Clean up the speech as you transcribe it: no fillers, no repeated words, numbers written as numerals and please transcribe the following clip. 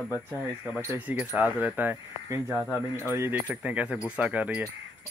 बच्चा है, इसका बच्चा इसी के साथ रहता है, कहीं जाता भी नहीं। और ये देख सकते हैं कैसे गुस्सा कर रही है।